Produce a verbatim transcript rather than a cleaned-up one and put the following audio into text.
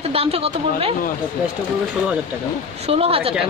দামটা কত পড়বে? প্রাইসটা পড়বে ষোলো হাজার টাকা। ষোলো হাজার টাকা।